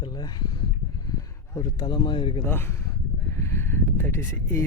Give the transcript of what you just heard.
ஒரு தலமாக இருக்குதா? That is.